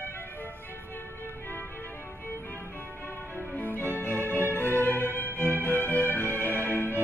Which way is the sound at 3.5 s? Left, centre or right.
Left.